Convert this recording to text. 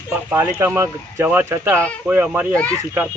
પાલિકામાં જવા છતાં કોઈ અમારી અરજી સ્વીકારતું.